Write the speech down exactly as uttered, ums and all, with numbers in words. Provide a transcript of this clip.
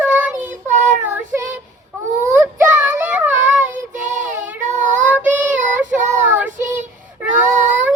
রোশনি পরশে উজ্জ্বল হয় যে রবি ও শশী।